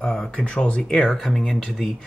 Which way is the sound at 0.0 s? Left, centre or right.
Centre.